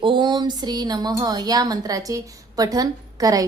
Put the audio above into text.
ओम श्री नमः या मंत्राचे पठण करायचे.